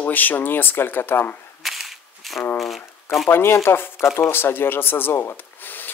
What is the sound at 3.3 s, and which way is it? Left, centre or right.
Speech, left.